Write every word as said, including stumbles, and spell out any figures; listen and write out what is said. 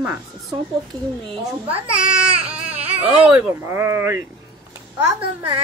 Massa, só um pouquinho mesmo. Oi, mamãe. Oi, mamãe. Oi, mamãe.